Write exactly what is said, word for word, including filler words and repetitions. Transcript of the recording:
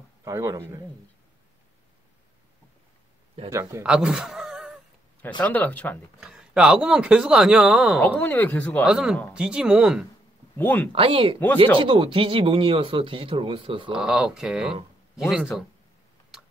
아, 이거 어렵네. 야, 않게. 아구. 야, 사운드가 겹치면 안 돼. 야, 아구몬 괴수가 아니야. 아구몬이 왜 괴수가 아니야? 아구몬 디지몬. 몬. 아니 몬스터. 예티도 디지몬이었어. 디지털 몬스터였어. 아, 오케이. 어. 기생성.